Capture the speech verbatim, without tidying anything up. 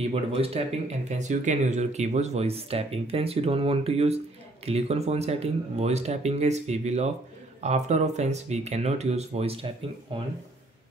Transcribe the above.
Keyboard voice typing, and friends, you can use your keyboard voice typing. Friends, you don't want to use, click on phone setting, voice typing is we will off. After off, friends, we cannot use voice typing on.